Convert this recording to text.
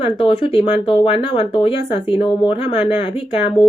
Iddhimanto jutimanto vaṇṇavanto yasassino, modamānā abhikkāmuṃ